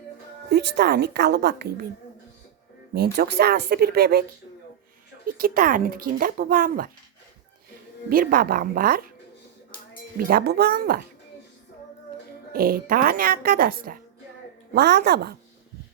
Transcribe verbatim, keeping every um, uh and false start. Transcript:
Üç tane kalı bakayım benim. Ben çok şanslı bir bebek. İki tane de babam var. Bir babam var. Bir de babam var. E tane arkadaşlar. Var da var.